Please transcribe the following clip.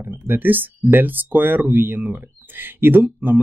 That is del square V എന്ന് പറയും. ഇതും നമ്മൾ.